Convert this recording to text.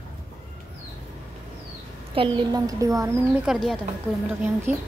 कल इन लोगों की डिवॉर्मिंग भी कर दिया था मैं पूरे मुर्गियों की।